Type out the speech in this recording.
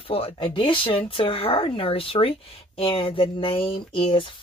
Addition to her nursery, and the name is